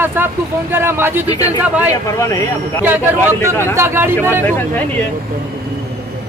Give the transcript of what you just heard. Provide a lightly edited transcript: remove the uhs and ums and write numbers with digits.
साहब को फोन करा, माजिद हुसैन साहब आए। परवाह नहीं, अब क्या करूँ, अब तो मिलता गाड़ी मेरे को। लाइसेंस है नहीं है।